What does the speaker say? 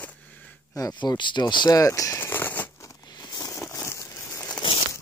That float's still set.